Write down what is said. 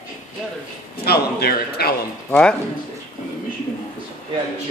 Tell him, Derek, tell him. What? Yeah.